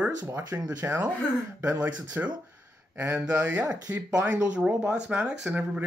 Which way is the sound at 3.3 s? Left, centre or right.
Centre.